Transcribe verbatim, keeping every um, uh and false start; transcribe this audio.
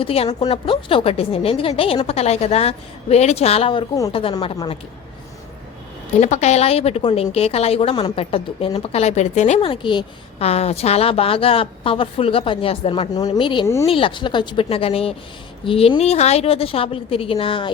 అనుకున్నప్పుడు స్టవ్ కట్టేసేయండి. ఎందుకంటే ఇనప కళాయి కదా, వేడి చాలా వరకు ఉంటుంది అనమాట మనకి. ఇనప కళాయి పెట్టుకోండి, ఇంకే కళాయి కూడా మనం పెట్టద్దు. ఇనప కళాయి పెడితేనే మనకి చాలా బాగా పవర్ఫుల్గా పనిచేస్తుంది అనమాట నూనె. మీరు ఎన్ని లక్షలు ఖర్చు పెట్టినా కానీ, ఎన్ని ఆయుర్వేద షాపులకు తిరిగినా.